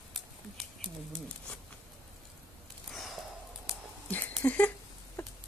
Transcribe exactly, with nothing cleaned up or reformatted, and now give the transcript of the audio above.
Ce nebunit.